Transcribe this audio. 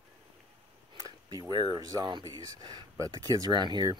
Beware of zombies. But the kids around here,